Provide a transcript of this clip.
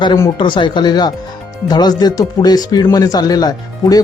मोटरसायकलीला धडक देत तो पुढे स्पीडमध्ये चाललेला आहे. पुढे.